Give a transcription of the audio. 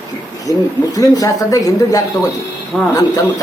Muslim ಶಾಸ್ತ್ರದಾಗ Hindu ಯಾಕೆ ತಗೋತಿ? ನಂಗೆ.